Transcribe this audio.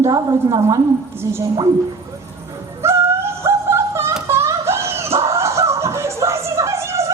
Да, вроде нормально. Заезжай. Спасибо, спасибо.